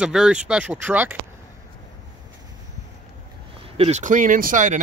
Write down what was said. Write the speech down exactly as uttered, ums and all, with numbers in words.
A very special truck. It is clean inside and